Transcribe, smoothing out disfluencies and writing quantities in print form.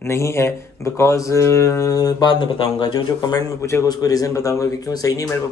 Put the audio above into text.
नहीं है, because बाद में बताऊंगा। जो जो कमेंट में पूछेगा उसको रीज़न बताऊंगा कि क्यों सही नहीं। मेरे।